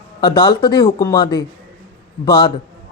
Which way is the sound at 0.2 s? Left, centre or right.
Centre.